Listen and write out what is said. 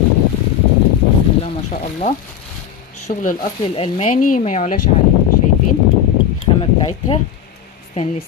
بسم الله ما شاء الله، الشغل الأصلي الألماني ما يعلاش عليه. شايفين الخامة بتاعتها ستانلس.